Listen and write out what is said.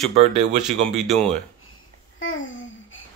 Your birthday, what you gonna be doing?